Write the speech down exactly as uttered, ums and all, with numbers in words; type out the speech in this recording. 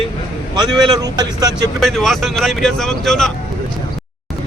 పదివేల రూపాయలు ఇస్తాను చెప్పింది వాస్తవం కదా మీడియా సమక్షంలో?